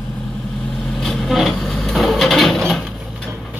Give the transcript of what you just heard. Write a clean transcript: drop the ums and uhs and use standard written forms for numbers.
(no speech)